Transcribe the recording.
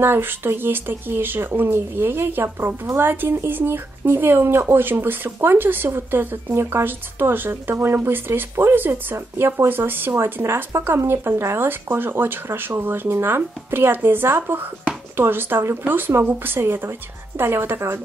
Знаю, что есть такие же у Nivea, я пробовала один из них. Nivea у меня очень быстро кончился, вот этот, мне кажется, тоже довольно быстро используется. Я пользовалась всего один раз пока, мне понравилось, кожа очень хорошо увлажнена. Приятный запах, тоже ставлю плюс, могу посоветовать. Далее вот такая вот.